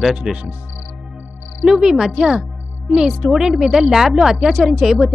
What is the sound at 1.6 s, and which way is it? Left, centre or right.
A woman's voice, centre.